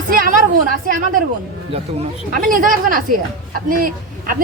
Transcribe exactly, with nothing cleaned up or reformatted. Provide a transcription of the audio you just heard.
আসি আমার বোন, আসি আমাদের বোন, যাতে ওনার আমি নিজেও একজন আছি। আপনি আপনি।